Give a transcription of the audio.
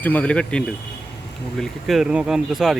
ചുമതിൽ കെട്ടിയിട്ടുണ്ട്. ഉള്ളിലേക്ക് കയറി നോക്കാൻ നമുക്ക് സാധിക്കും.